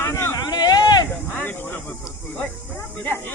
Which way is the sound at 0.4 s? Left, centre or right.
Left.